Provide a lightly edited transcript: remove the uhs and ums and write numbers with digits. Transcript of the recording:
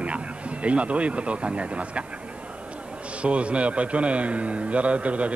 が、今どういうことを考えてますか？そうですね、やっぱり去年やられてるだけ。